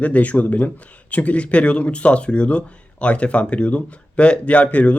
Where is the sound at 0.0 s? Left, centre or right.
Left.